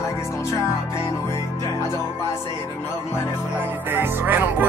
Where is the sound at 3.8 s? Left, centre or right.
Right.